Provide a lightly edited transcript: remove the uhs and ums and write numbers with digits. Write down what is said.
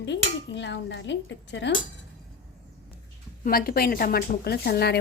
ఇలా ఉండాలి టెక్చర్. మగ్గిపోయిన టమాటా ముక్కలు చల్లారే.